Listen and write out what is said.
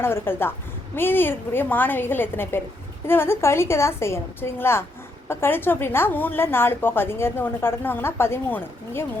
மாணவர்கள் தான். மீதி இருக்கக்கூடிய மாணவிகள் எத்தனை பேர்? இதை வந்து கழிக்க தான் செய்யணும். சரிங்களா? இப்போ கழிச்சோம் அப்படின்னா 3ல் 4 போகாது. இங்கேருந்து 1 கடன் வாங்கினா 13, இங்கே.